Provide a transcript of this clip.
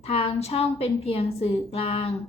ทางช่องเป็นเพียงสื่อกลาง